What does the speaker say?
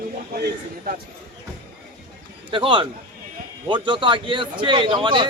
দেখুন, ভোট যত এগিয়ে এসছে এই ধরনের।